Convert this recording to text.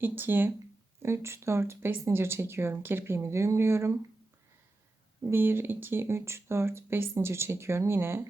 2, 3, 4, 5 zincir çekiyorum. Kirpiğimi düğümlüyorum. 1, 2, 3, 4, 5 zincir çekiyorum. Yine.